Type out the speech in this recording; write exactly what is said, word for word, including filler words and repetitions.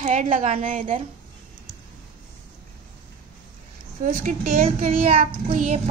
Head लगाना है इधर। फिर उसकी टेल के लिए आपको ये।